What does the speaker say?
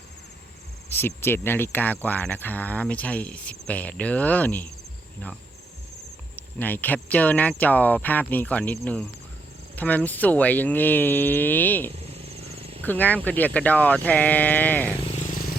17 นาฬิกากว่านะคะ ไม่ใช่ 18 เด้อนี่เนาะ ไหน capture หน้าจอภาพนี้ก่อนนิดนึง ทำไมมันสวยอย่างนี้ คืองามกระเดียกกระดอแท้